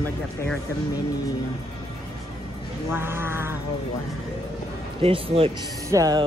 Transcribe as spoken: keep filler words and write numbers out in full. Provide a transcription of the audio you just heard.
Look up there at the menu. Wow. This looks so